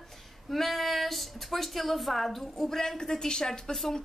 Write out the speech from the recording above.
Mas depois de ter lavado, o branco da t-shirt passou um